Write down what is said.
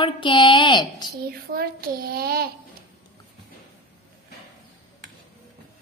Cat. C for cat.